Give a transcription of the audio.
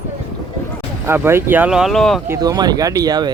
આ ભાઈ કે હાલો હાલો, કીધું અમારી ગાડી આવે.